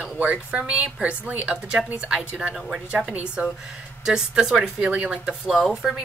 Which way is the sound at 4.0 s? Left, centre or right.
Centre.